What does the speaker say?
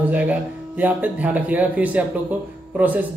हो जाएगा। यहाँ पे ध्यान रखिएगा, फिर से आप लोग को प्रोसेस।